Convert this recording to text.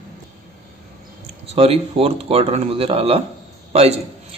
Sorry, fourth क्वाड्रंटमध्ये राहिला पाहिजे.